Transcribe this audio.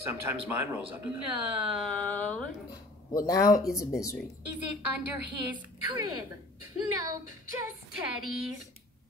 Sometimes mine rolls under them. No. Well, now it's a mystery. Is it under his crib? No, just Teddy.